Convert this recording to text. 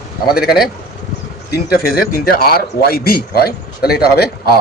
আমাদের এখানে তিনটে ফেজে তিনটে RYB হয়, তাহলে এটা হবে।